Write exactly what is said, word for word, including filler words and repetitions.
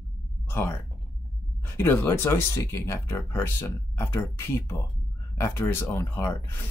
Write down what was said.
heart. You know, the Lord's always seeking after a person, after a people, after his own heart.